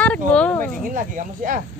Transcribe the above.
Tarik, Bu. Dingin lagi kamu sih ah.